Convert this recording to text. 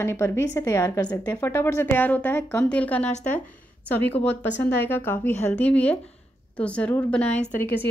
पर भी इसे तैयार कर सकते हैं। फटाफट से तैयार होता है, कम तेल का नाश्ता है, सभी को बहुत पसंद आएगा, काफ़ी हेल्दी भी है, तो ज़रूर बनाएं इस तरीके से।